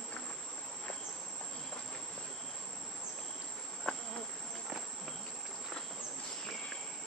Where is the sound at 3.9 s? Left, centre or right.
Centre.